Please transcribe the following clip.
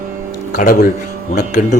கடவுள் உனக்கென்று.